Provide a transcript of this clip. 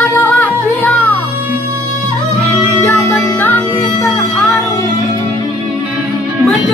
Adalah dia yang menangis terharu.